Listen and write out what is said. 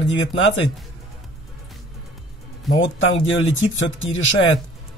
19. Но вот там, где летит, все-таки решает.